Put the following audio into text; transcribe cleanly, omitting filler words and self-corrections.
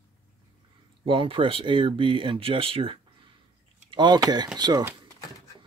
Long press A or B and gesture. Okay, so.